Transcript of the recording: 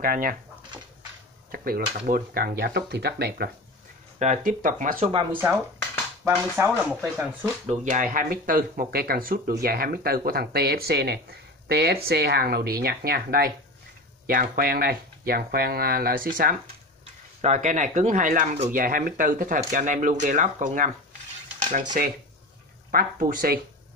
K nha. Chất liệu là carbon, càng giả trúc thì rất đẹp rồi. Rồi tiếp tục mã số 36. 36 là một cây cần sút độ dài 2m4, một cây cần sút độ dài 2m4 của thằng TFC này. TFC hàng nội địa Nhật nha. Đây, dàn khoen đây, dàn khoen là xí xám. Rồi cây này cứng 25, độ dài 2m4, thích hợp cho anh em luôn đê lót câu ngâm. Lăng C, Papusi.